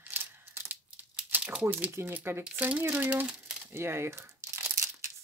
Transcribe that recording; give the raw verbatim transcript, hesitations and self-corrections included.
Ходики не коллекционирую. Я их